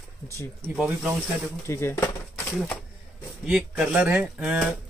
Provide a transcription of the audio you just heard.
जी। ये बॉबी ब्राउन का है देखो। ठीक है। ठीक है ना? ये कर्लर है।